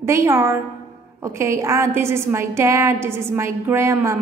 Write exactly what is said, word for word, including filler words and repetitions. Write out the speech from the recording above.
They are, okay? Ah, this is my dad, this is my grandma.